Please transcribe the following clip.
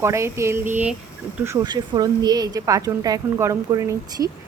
কড়াইয়ে তেল দিয়ে একটু সর্ষে ফোড়ন দিয়ে এই যে পাঁচনটা এখন গরম করে নিচ্ছি।